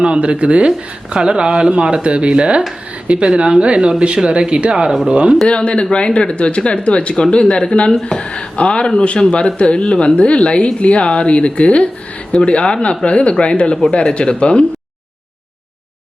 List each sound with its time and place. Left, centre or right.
0.0 s speech: right
5.5 s speech: left